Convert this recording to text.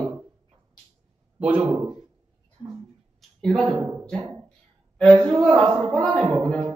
뭐적으로? 일반적으로, 그치? As가 나왔으면 뻔하네. 뭐 그냥.